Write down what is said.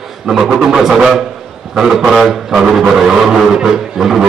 ನಮ್ಮ ಕುಟುಂಬ ಸದಾ ಕನ್ನಡ ಪರ, ಕಾವೇರಿ ಪರ ಯಾವಾಗಲೂ ಇರುತ್ತೆ. ಎಲ್ರಿಗೂ.